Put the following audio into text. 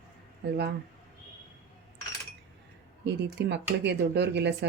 ಅಲ್ವಾ? ಈ ರೀತಿ ಮಕ್ಕಳಿಗೆ, ದೊಡ್ಡವ್ರಿಗೆಲ್ಲ.